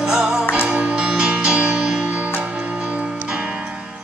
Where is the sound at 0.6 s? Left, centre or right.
Right.